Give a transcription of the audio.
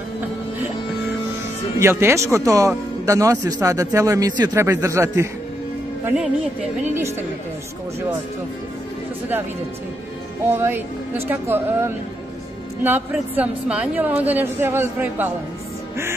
Jel teško to da nosiš sada, celu emisiju treba izdržati? Pa ne, nije teško, meni ništa nije teško u životu. To se da videti. Ovaj, znaš kako, napred sam smanjila, onda nešto treba da pravi balans.